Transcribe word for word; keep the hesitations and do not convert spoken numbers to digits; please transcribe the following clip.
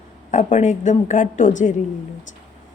આ પણ એકદમ ઘાટો ઝેરી લીલો છે.